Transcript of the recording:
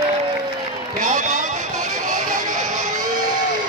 کیا بات ہے، تاڑی مار۔